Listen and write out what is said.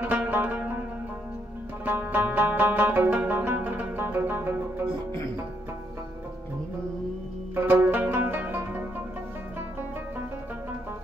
(no speech)